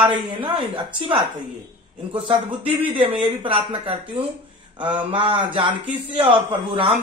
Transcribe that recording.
रही है ना, अच्छी बात है ये। इनको सद्बुद्धि भी दे, मैं ये भी प्रार्थना करती हूँ माँ जानकी से और प्रभु राम।